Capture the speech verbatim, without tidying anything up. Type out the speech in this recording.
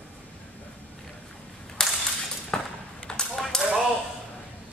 Point.